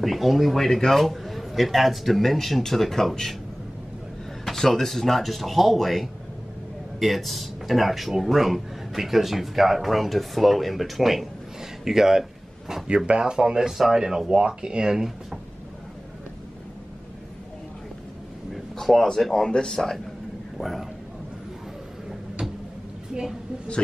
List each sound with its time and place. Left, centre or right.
0.0 s speech: centre
4.5 s speech: centre
12.8 s speech: right
13.7 s speech: centre
18.5 s a sound: centre
19.3 s speech: centre
20.5 s a man's voice: centre